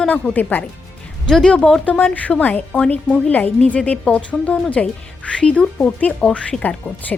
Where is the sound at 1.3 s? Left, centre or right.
Centre.